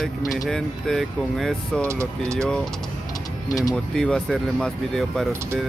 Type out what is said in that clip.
Mi gente, con eso lo que yo me motiva a hacerle más video para ustedes.